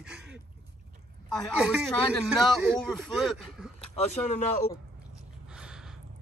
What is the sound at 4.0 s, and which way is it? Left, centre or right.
Speech, centre.